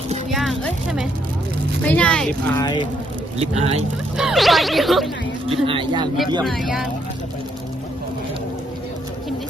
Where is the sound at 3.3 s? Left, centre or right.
Centre.